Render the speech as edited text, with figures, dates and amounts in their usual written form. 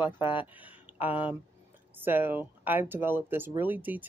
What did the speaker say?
Like that. So I've developed this really detailed.